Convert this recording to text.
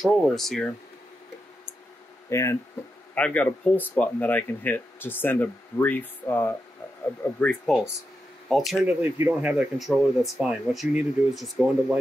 Controllers here, and I've got a pulse button that I can hit to send a brief pulse. Alternatively, if you don't have that controller, that's fine. What you need to do is just go into